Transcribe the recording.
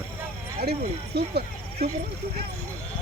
അടിപൊളി, super super super.